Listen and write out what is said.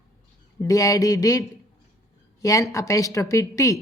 DID did, N apostrophe T.